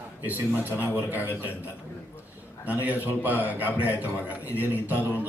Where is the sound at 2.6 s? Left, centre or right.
Right.